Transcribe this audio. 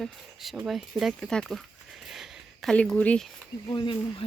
সবাই দেখতে থাকো, খালি ঘুরি।